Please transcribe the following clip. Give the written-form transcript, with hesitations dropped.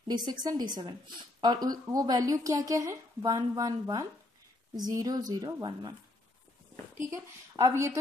D6 and D7। और वो value क्या क्या है, 1 1 1 0 0 1 1, ठीक है। अब ये तो।